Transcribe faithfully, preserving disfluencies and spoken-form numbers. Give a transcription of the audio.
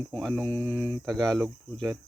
Kung anong Tagalog po dyan.